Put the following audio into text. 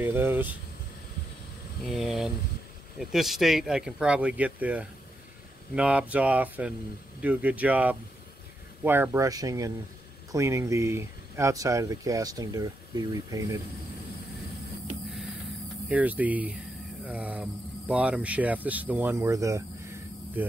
Of those. And at this state, I can probably get the knobs off and do a good job wire brushing and cleaning the outside of the casting to be repainted. Here's the bottom shaft. This is the one where the